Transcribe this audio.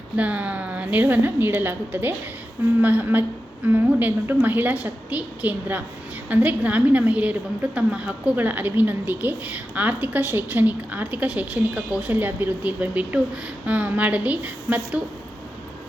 ನೆರವನ್ನು ನೀಡಲಾಗುತ್ತದೆ. ಮೂರನೇದು ಬಂದ್ಬಿಟ್ಟು ಮಹಿಳಾ ಶಕ್ತಿ ಕೇಂದ್ರ. ಅಂದರೆ ಗ್ರಾಮೀಣ ಮಹಿಳೆಯರು ಬಂದ್ಬಿಟ್ಟು ತಮ್ಮ ಹಕ್ಕುಗಳ ಅರಿವಿನೊಂದಿಗೆ ಆರ್ಥಿಕ, ಶೈಕ್ಷಣಿಕ ಕೌಶಲ್ಯಾಭಿವೃದ್ಧಿ ಬಂದುಬಿಟ್ಟು ಮಾಡಲಿ ಮತ್ತು.